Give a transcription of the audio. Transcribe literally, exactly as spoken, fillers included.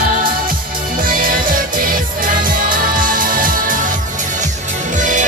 Мы — это ты страна. Мы.